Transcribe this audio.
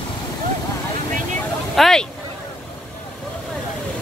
Oi.